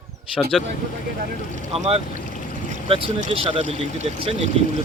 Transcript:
সাজ্জাদ, আমার পেছনে যে সাদা বিল্ডিংটি দেখছেন এটি মূলত।